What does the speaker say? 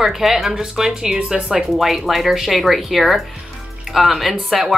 Kit, and I'm just going to use this like white lighter shade right here and set where